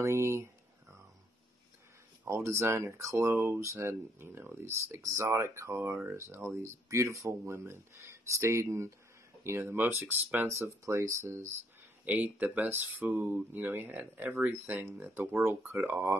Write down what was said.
Money, all designer clothes, had, you know, these exotic cars, all these beautiful women, stayed in, you know, the most expensive places, ate the best food, you know, he had everything that the world could offer.